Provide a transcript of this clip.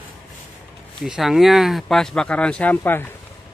Pisangnya pas bakaran sampah.